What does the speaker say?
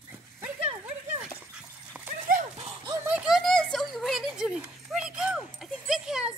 Where'd it go? Where'd it go? Where'd it go? Oh my goodness! Oh, you ran into me. Where'd it go? I think Vic has.